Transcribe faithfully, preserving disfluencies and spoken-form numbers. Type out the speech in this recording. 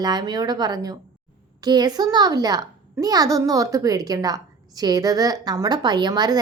വല്ലായ്മയോടെ പറഞ്ഞു. കേസൊന്നും ആവില്ല, നീ അതൊന്നും ഓർത്ത് പേടിക്കണ്ട. ചെയ്തത് നമ്മുടെ പയ്യന്മാർ.